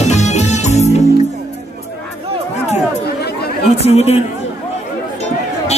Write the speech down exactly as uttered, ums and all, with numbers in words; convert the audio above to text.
Thank you. Until we then.